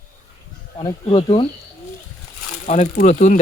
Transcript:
অনেক পুরাতন, অনেক পুরাতন।